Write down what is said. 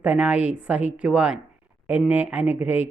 സഹിക്കുവാൻ എന്നെ അനുഗ്രഹിക്കണമേ.